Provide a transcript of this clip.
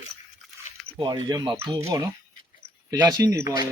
ဟိုဟာတွေထဲမှာဘူပေါ့နော်။အရာရှိနေသွားတဲ့။